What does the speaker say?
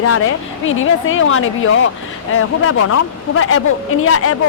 ထားတယ်။ပြီးရင်ဒီဘက်ဆေးရုံကနေပြီးတော့ဟိုဘက်ပေါ့နော်ဟိုဘက် airport အိန္ဒိယ airport။